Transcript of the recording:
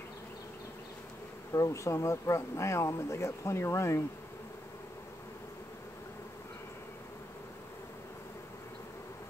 Grow some up right now. I mean, they got plenty of room.